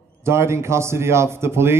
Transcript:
Died in custody of the police.